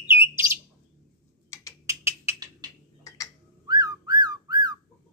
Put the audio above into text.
(no speech)